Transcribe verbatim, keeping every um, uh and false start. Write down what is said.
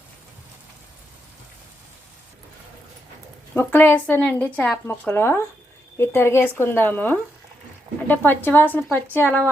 ముక్కలు వేస్తానండి చేప ముక్కలు. ఇది తిరగేసుకుందాము. అంటే పచ్చివాసన పచ్చి అలా.